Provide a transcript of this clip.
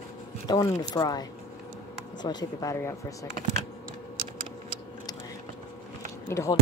Don't want them to fry. That's why I take the battery out for a second. Need to hold